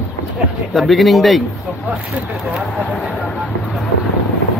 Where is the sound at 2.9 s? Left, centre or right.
Centre.